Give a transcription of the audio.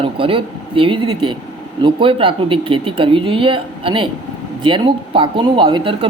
કર્યો. તેવી જ રીતે લોકોએ પ્રાકૃતિક ખેતી કરવી જોઈએ અને ઝેરમુક્ત પાકોનું વાવેતર કરવું.